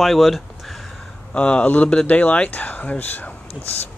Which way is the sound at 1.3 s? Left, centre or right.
Left.